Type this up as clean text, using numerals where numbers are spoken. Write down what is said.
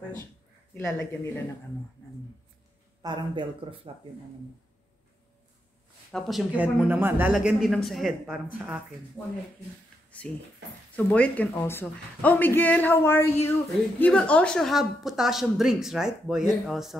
Ilalagyan nila ng ano, ng parang Velcro flap yung ano mo. Tapos yung head mo naman, lalagyan din ng sa head, parang sa akin. See? So Boyet can also... Oh, Miguel, how are you? He will also have potassium drinks, right? Boyet also.